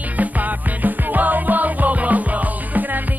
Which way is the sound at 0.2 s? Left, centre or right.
Right.